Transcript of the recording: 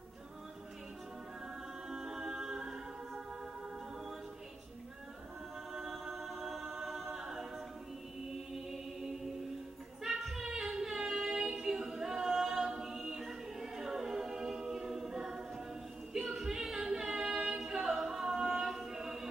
Don't patronize, don't patronize me, 'cause I can't make you love me if you don't. You can't make your heart feel.